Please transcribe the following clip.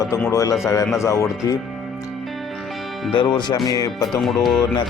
पतंग उडवायला सगळ्यांनाच आवडती. दरवर्षी आम्ही पतंग उडवण्या.